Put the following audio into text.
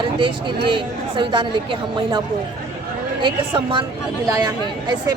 देश के लिए संविधान लिख के हम महिला को एक सम्मान दिलाया है। ऐसे।